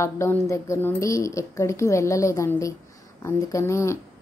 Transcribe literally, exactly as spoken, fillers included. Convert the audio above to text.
Lockdown దగ్గర నుండి ఎక్కడికి వెళ్ళలేదండి, అందుకనే.